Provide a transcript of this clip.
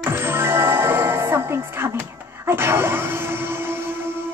Something's coming. I can.